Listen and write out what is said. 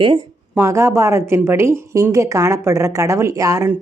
மகாபாரதத்தின்படி இங்கே காணப்படுற கடவுள் யாருன்னு.